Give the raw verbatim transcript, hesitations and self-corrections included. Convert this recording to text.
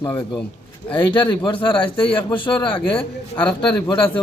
বেগম। এইটা report sir, আজ থেকে এক বছর আগে আর একটা রিপোর্ট আছে।